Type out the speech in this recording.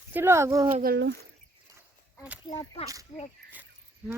ચલો આગો હો ગલ્લું. આટલા પાછો.